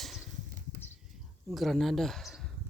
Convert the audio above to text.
Granada.